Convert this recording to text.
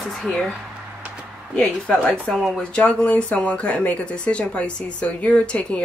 Is here. Yeah, you felt like someone was juggling, someone couldn't make a decision, Pisces. So you're taking